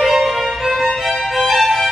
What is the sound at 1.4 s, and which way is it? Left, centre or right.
Music, centre.